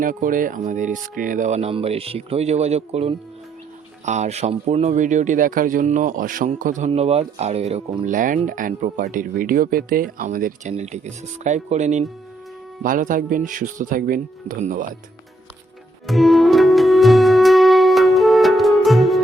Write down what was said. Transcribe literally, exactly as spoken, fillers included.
না করে আমাদের স্ক্রিনে দেওয়া নাম্বারে শীঘ্রই যোগাযোগ করুন। আর সম্পূর্ণ ভিডিওটি দেখার জন্য অসংখ্য ধন্যবাদ। আরও এরকম ল্যান্ড অ্যান্ড প্রপার্টির ভিডিও পেতে আমাদের চ্যানেলটিকে সাবস্ক্রাইব করে নিন। ভালো থাকবেন, সুস্থ থাকবেন, ধন্যবাদ।